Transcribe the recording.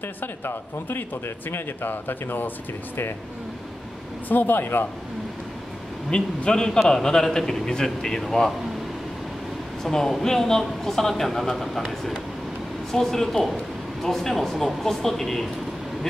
定されたコンクリートで積み上げただけの堰でして、その場合は、上流から流れてくる水っていうのは、その上を越さなきゃならなかったんです。そうするとどうしてもその越す時に。